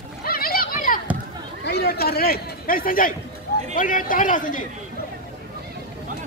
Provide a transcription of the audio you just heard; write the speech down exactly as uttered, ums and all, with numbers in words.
கையில எடுத்தாரு. டேய், ஏய் சஞ்சய், ஒழுங்கா எடுத்தாரா சஞ்சய்.